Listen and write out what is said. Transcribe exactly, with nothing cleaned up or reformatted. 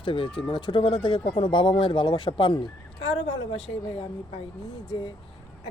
বুঝতে পেরেছি, মানে ছোটবেলা থেকে কখনো বাবা মায়ের ভালোবাসা পাননি? কারো ভালোবাসাই ভাই আমি পাইনি যে।